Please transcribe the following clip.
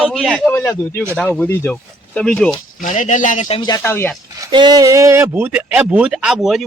ભૂલી જાઓ, ધોતિયું કઢાવો, ભૂલી જાઓ. તમે જો. મને ડર લાગે, તમે જતા હો યાર. એ એ એ ભૂત, એ ભૂત, આ બુઆજી.